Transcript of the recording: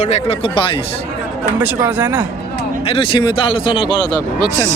1,22,000। কম বেশি করা যায় না? একটু সীমিত আলোচনা করা যাবে, বুঝছেন?